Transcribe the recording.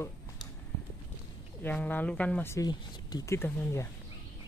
Yang lalu kan masih sedikit teman ya.